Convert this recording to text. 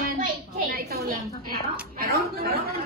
Na ikaw lang.